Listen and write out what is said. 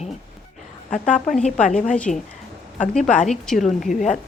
आता आपण ही पालेभाजी अगदी बारीक चिरून घेऊयात.